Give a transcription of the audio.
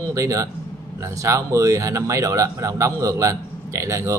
tí nữa là 60 hay năm mấy độ đó, bắt đầu đóng ngược lên, chạy lên ngược.